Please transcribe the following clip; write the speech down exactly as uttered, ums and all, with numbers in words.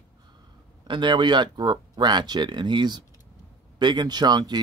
And there we got Ratchet, and he's big and chunky.